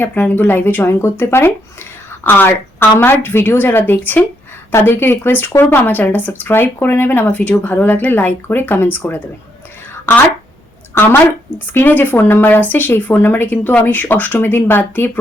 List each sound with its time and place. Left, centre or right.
0.1 s speech: left